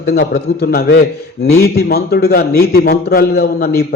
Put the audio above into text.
విధంగా బ్రతుకుతున్నావే, నీతి మంతుడుగా నీతి మంతురాలుగా ఉన్న నీ.